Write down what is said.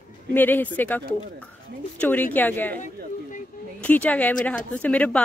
मेरे हिस्से का कोक चोरी किया गया है, खींचा गया है मेरे हाथों से, मेरे।